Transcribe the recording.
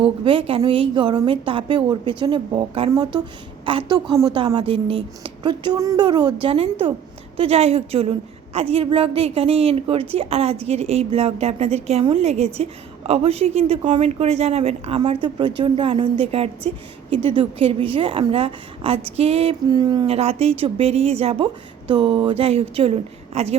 বকবে কেন এই গরমের তাপে ওর পেছনে বকার মতো এত ক্ষমতা আমাদের নেই, প্রচণ্ড রোদ জানেন তো। তো যাই হোক চলুন আজকের ব্লগটা এখানেই এন্ড করছি। আর আজকের এই ব্লগটা আপনাদের কেমন লেগেছে অবশ্যই কিন্তু কমেন্ট করে জানাবেন। আমার তো প্রচণ্ড আনন্দে কাটছে, কিন্তু দুঃখের বিষয় আমরা আজকে রাতেই বেরিয়ে যাব। তো যাই হোক চলুন আজকে।